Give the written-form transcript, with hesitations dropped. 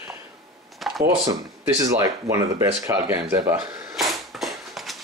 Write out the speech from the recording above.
Awesome. This is like one of the best card games ever.